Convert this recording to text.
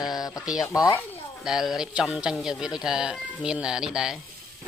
បកាបកដែលរៀបចំចាញ់វាដូចថាមាននេះដែរ។